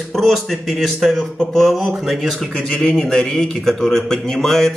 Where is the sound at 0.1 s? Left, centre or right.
Centre.